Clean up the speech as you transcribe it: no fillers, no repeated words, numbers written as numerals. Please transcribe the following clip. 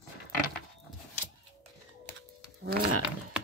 Right.